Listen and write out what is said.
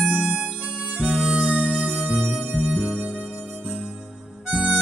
(no speech)